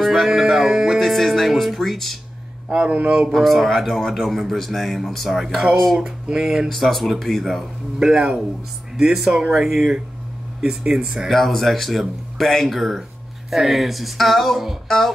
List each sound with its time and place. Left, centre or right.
0.0 s music: centre
2.7 s speech: right
3.3 s a man's voice: centre
6.7 s a man's voice: centre
8.0 s speech: centre
11.2 s a man's voice: centre